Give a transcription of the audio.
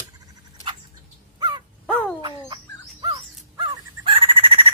(no speech)